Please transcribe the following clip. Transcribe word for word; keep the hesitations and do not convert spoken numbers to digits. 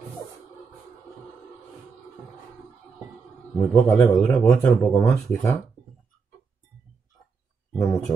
Muy poca levadura, puedo echar un poco más, quizá. No mucho.